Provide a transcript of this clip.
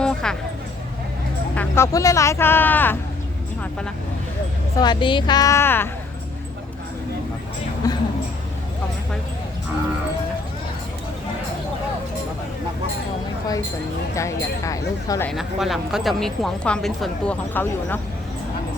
ค่ะ ค่ะ ขอบคุณหลาย ๆ ค่ะมีหอดปะละ สวัสดีค่ะ เขาไม่ค่อยสนใจอยากถ่ายรูปเท่าไหร่นะฝรั่งก็จะมีห่วงความเป็นส่วนตัวของเขาอยู่เนาะ